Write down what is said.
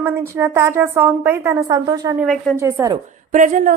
సంబంధించిన తాజా సాంగ్ పై తన సంతోషాన్ని వ్యక్తం చేశారు. ప్రజల్లో.